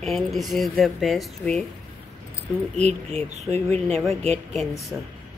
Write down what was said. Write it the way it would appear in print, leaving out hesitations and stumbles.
And this is the best way to eat grapes, so you will never get cancer.